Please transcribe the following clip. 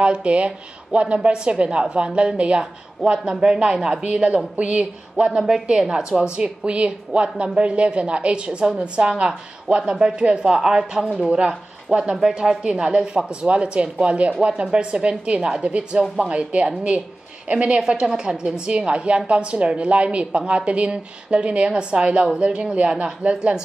Ralte, Ward number 7 ah Vanlalneia, Ward number 9 ah B Lalawmpuii, Ward number 10 ah Chuauzik Puii, Ward number 11 ah H Zonunsanga, Ward number 12 ah R Thanglura, Ward number 13 ah Lalfakzuala Chenkual leh Ward number 17 ah David Zohmangaih te an ni. MNF atanga thlantlin zingah hian Councillor ni lai mi panga telin Lalrinenga Sailo, Lalringliana, Laltlan.